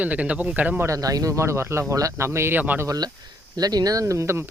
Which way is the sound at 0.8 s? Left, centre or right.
Right.